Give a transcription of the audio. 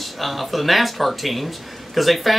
For the NASCAR teams, because they found